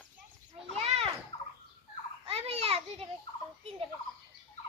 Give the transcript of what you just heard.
ভাইয়া, ওই ভাইয়া, দুইটা তিনটা।